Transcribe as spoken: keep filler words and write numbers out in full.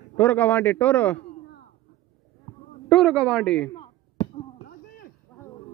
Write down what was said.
टुर गवांडी टुर टुर गवांडी।